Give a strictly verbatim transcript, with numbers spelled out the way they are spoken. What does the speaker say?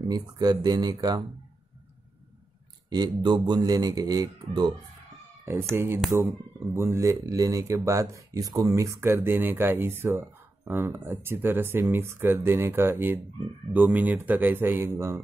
Mix कर देने का। ये दो बूंद लेने के, एक दो, ऐसे ही दो बूंद ले लेने के बाद इसको मिक्स कर देने का। इस अच्छी तरह से मिक्स कर देने का। ये दो मिनट तक ऐसा ही।